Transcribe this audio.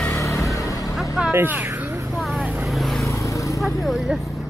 아까 에휴. 인스타 사진 올렸어.